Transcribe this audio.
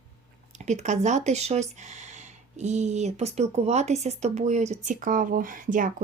підказати щось і поспілкуватися з тобою цікаво. Дякую.